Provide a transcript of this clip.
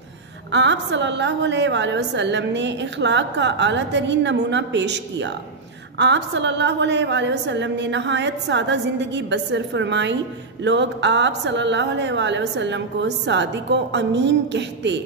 आप सल्लल्लाहु अलैहि वसल्लम ने अख़लाक़ का आला तरीन नमूना पेश किया। आप सल्लल्लाहु अलैहि वसल्लम ने नहायत सादा ज़िंदगी बसर फरमाई। लोग आप सल्लल्लाहु अलैहि वसल्लम को सादिक व अमीन कहते।